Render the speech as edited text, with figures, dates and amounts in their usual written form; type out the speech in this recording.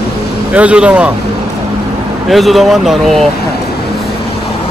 エアジョーダン1。エアジョーダン1の。